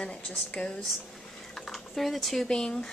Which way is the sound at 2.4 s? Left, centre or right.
Centre.